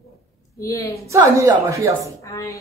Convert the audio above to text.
Sɛ anyɛ yɛ amahwe ase.